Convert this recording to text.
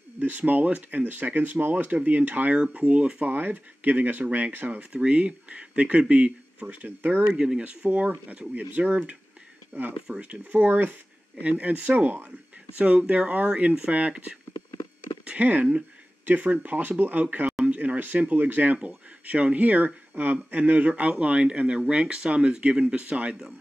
the smallest and the second smallest of the entire pool of 5, giving us a rank sum of 3. They could be first and third, giving us 4. That's what we observed. First and fourth, and so on. So there are, in fact, 10 different possible outcomes in our simple example shown here, and those are outlined and their rank sum is given beside them.